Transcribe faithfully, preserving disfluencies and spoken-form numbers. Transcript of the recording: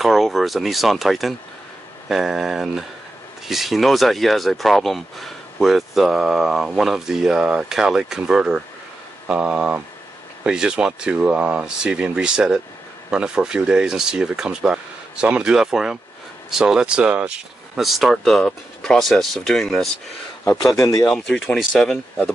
Car over is a Nissan Titan, and he's, he knows that he has a problem with uh, one of the uh, catalytic converter, um, but he just wants to uh, see if he can reset it, run it for a few days and see if it comes back. So I'm gonna do that for him. So let's, uh, let's start the process of doing this. I plugged in the L M three twenty-seven at the